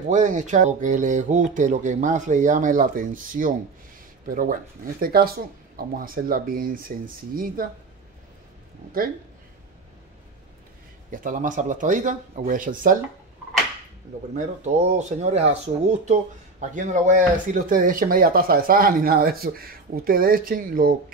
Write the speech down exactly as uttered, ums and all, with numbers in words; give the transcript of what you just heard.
Pueden echar lo que les guste, lo que más les llame la atención. Pero bueno, en este caso vamos a hacerla bien sencillita. Ok. Ya está la masa aplastadita. Le voy a echar sal. Lo primero, todo, señores, a su gusto. Aquí no le voy a decir a ustedes echen media taza de sal ni nada de eso. Ustedes echen lo